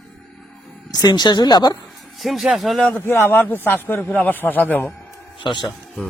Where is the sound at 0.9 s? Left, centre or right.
Left.